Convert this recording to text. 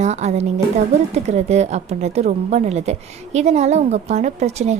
அதை நீங்கள் தவிர்த்துக்கிறது அப்படின்றது ரொம்ப நல்லது. இதனால் உங்கள் பண பிரச்சனை.